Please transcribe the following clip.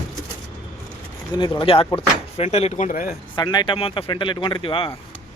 ಇದನ್ನ ಇದ್ರೊಳಗೆ ಹಾಕ್ಬಿಡ್ತೀನಿ. ಫ್ರಂಟಲ್ಲಿ ಇಟ್ಕೊಂಡ್ರೆ, ಸಣ್ಣ ಐಟಮ್ ಅಂತ ಫ್ರಂಟಲ್ಲಿ ಇಟ್ಕೊಂಡಿರ್ತೀವ.